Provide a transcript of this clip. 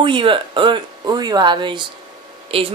All you have is